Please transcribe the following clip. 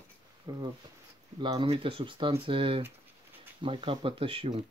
La anumite substanțe mai capătă și un